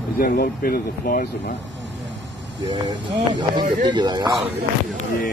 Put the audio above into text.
Is that a lot better the flies than that? Yeah, I think the bigger they are, the easier. Yeah.